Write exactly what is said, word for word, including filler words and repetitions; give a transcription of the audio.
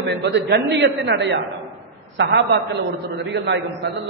என்பது கண்ணியத்தின் அடையாளம். சஹாபாக்கள் ஒருத்தர் நபிகள் நாயகம் ஸல்லல்லாஹு